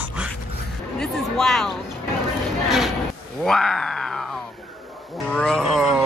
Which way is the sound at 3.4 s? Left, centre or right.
Centre.